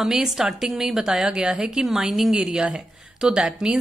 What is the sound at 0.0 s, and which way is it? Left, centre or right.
A woman's voice, centre.